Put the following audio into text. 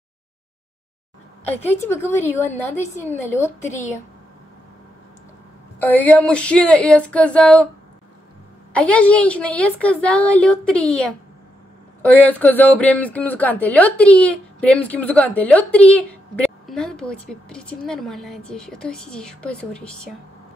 А я тебе говорила, надо идти на лед 3. А я мужчина, и я сказал. А я женщина, и я сказала лед 3. А я сказал бременские музыканты лед 3. Бременские музыканты лед 3. Надо было тебе прийти в нормальной одежде, а то сидишь, позоришься.